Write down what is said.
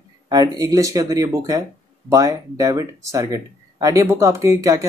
And English के अंदर ये बुक है बाय डेविड सर्गेट। एंड ये बुक आपके क्या क्या